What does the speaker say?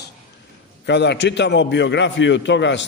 Kada čitamo biografiju toga.